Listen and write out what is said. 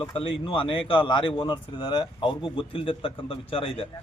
ತಾಲೂಕಲ್ಲಿ ಇನ್ನೂ ಅನೇಕ ಲಾರಿ ಓನರ್ಸ್ ಇದ್ದಾರೆ, ಅವ್ರಿಗೂ ಗೊತ್ತಿಲ್ಲದಿರ್ತಕ್ಕಂಥ ವಿಚಾರ ಇದೆ.